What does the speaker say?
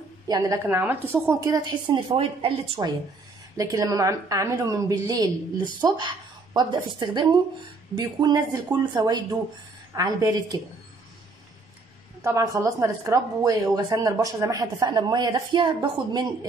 يعني لكن عملته سخن كده تحس ان الفوائد قلت شوية، لكن لما اعمله من بالليل للصبح وابدا في استخدامه بيكون نزل كل فوائده على البارد كده. طبعا خلصنا ال scrub وغسلنا البشرة زي ما إحنا اتفقنا بميه دافيه. باخد من.